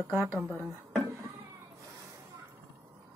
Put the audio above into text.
காட்டுறேன் பாருங்கள்.